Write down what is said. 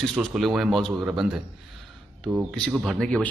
Stores खुले हुए हैं, मॉल्स वगैरह बंद हैं, तो किसी को भरने की आवश्यकता।